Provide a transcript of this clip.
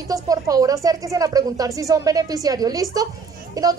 Por favor, acérquense a preguntar si son beneficiarios, ¿listo? Y nos